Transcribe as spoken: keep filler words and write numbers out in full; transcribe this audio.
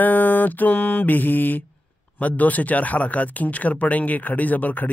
तुम बिही, मद दो से चार हरकत खींच कर पढ़ेंगे, खड़ी ज़बर खड़ी।